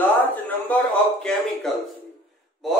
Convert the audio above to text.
Large number of chemicals. बहुत।